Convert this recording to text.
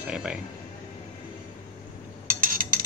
ใส่ไป